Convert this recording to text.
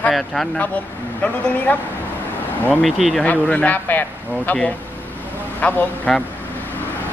8 ชั้นนะ ครับผมเราดูตรงนี้ครับ โอ้มีที่ให้ดูด้วยนะ PR8 โอเค ครับผม ครับผม ครับ